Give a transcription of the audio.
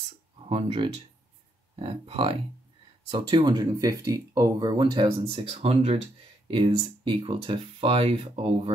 100 pi. So 250 over 1,600 is equal to 5 over